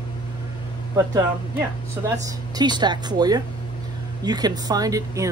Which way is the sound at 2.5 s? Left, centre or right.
Centre.